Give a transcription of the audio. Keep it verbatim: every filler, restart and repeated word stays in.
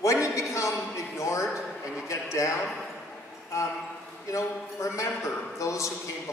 When you become ignored and you get down, um, you know, remember those who came